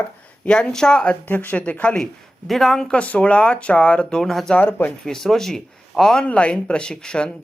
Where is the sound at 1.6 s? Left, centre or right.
Left.